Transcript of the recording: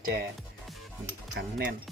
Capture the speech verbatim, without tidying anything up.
แจ นี่ขันแน่น